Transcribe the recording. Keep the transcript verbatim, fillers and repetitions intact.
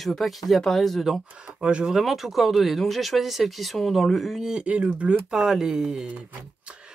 Je veux pas qu'il y apparaisse dedans. Voilà, je veux vraiment tout coordonner. Donc j'ai choisi celles qui sont dans le uni et le bleu, pas les...